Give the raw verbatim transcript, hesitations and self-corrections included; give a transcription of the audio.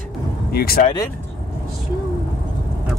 You excited? Sure.